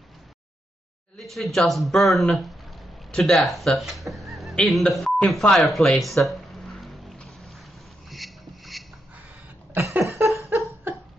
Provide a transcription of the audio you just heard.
Literally just burn to death in the fucking fireplace.